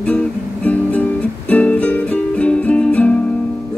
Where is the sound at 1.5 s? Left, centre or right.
Left.